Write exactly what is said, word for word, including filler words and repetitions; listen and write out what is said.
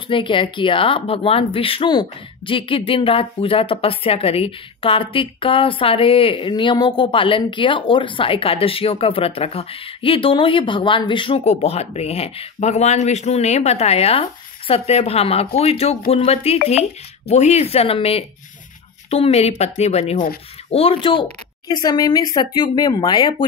उसने क्या किया, भगवान विष्णु जी की दिन रात पूजा तपस्या करी, कार्तिक का सारे नियमों को पालन किया और एकादशियों का व्रत रखा। ये दोनों ही भगवान विष्णु को बहुत प्रिय हैं। भगवान विष्णु ने बताया सत्यभामा को, जो गुणवती थी वही इस जन्म में तुम मेरी पत्नी बनी हो। और जो के समय में सतयुग में मायापुरी।